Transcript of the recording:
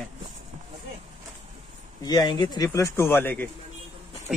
ये आएंगे 3+2 वाले के।